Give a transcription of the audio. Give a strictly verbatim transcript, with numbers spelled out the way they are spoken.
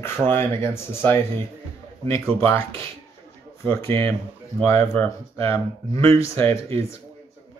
Crime against society, Nickelback, fucking whatever. Um, Moosehead is.